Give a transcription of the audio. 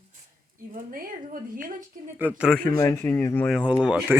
І вони, от гілочки не такі дуже Трохи менше, ніж моя голова.